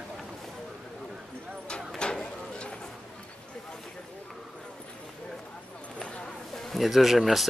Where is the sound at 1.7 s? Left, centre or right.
Centre.